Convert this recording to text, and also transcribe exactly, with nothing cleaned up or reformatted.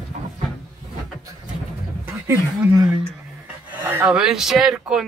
Avem și aer.